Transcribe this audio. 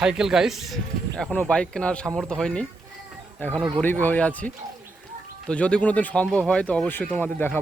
Cycle guys, এখনও bike কেনার সামর্থ্য হয়নি, এখনও গরিব হয়ে আছি। তো যদি কোনোদিন সম্ভব হয় তো অবশ্যই তোমাদের দেখাবো।